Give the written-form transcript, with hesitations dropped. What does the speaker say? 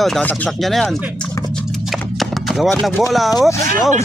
Dadakdak niya na yan. Gawan ng bola. Oops, wow.